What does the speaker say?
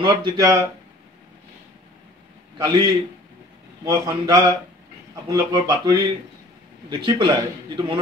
মনত যেতিয়া কালি মই সন্ধ্যা আপোনালোকৰ বাতৰি দেখি পেলাই যিটো মনত।